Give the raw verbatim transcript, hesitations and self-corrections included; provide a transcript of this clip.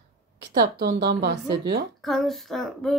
Kitapta ondan bahsediyor. Kanustan böyle.